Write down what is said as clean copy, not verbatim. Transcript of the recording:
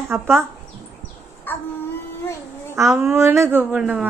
அப்பா அம்முன்னு கூப்பிடணுமா?